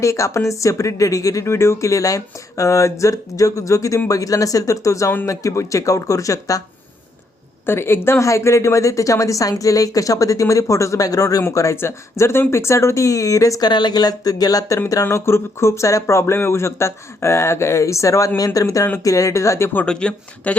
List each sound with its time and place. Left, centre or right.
0.0 s a woman's voice: left
1.5 s a woman's voice: left
7.7 s speech: left
8.2 s a woman's voice: left
11.5 s a woman's voice: left
11.8 s a woman's voice: left
15.1 s speech: left
18.3 s a woman's voice: left
19.8 s speech: centre